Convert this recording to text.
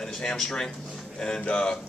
In his hamstring, and